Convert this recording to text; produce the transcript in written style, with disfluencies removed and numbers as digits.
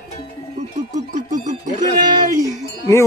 நீ.